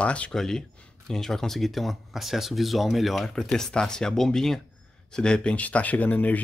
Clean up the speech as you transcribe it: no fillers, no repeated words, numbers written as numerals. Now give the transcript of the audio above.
Plástico ali, e a gente vai conseguir ter um acesso visual melhor para testar se é a bombinha, se de repente está chegando energia.